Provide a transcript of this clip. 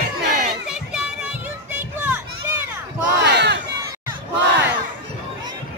Christmas. Say Santa, you say Claus. Santa. Claus. Claus.